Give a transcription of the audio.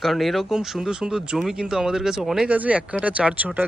কারণ এরকম সুন্দর সুন্দর জমি কিন্তু আমাদের কাছে অনেক আছে, 1 কাঠা 4-6টা।